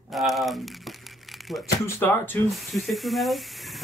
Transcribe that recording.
What, 2 star, two six in those?